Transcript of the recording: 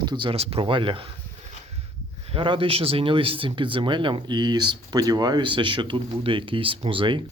Тут зараз провалля. Я радий, що зайнялися цим підземеллям, і сподіваюся, що тут буде якийсь музей.